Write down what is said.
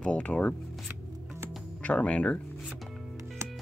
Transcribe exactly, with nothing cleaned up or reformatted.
Voltorb, Charmander,